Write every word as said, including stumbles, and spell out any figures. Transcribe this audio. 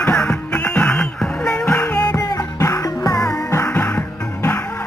날 위해 들으신 그 말.